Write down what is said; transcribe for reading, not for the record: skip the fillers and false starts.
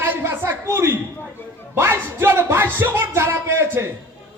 4 5 20, 22 জন 2200 vote যারা পেয়েছে।